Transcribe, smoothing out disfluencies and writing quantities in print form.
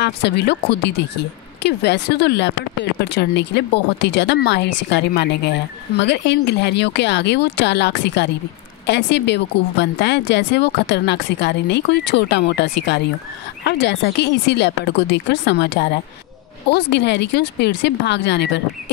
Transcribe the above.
आप सभी लोग खुद ही देखिए कि वैसे तो लेपर्ड पेड़ पर चढ़ने के लिए बहुत ही ज़्यादा माहिर शिकारी माने गए हैं, मगर इन गिलहरियों के आगे वो चालाक शिकारी भी ऐसे बेवकूफ़ बनता है जैसे वो खतरनाक शिकारी नहीं, कोई छोटा मोटा शिकारी हो। अब जैसा कि इसी लेपर्ड को देखकर समझ आ रहा है, उस गिलहरी के उस पेड़ से भाग जाने पर।